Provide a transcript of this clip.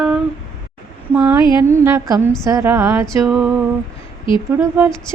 మాయన్న కంసరాజు ఇప్పుడు.